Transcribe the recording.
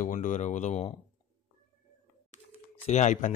கொண்டு வர உதவும். சரியா? இப்போ அந்த